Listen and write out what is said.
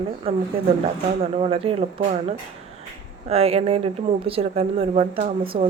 നമുക്ക് ഇതുണ്ടാക്കാവുന്നതാണ്. വളരെ എളുപ്പമാണ്. എണ്ണയിലിട്ട് മൂപ്പിച്ചെടുക്കാനൊന്നും ഒരുപാട് താമസമൊന്നും.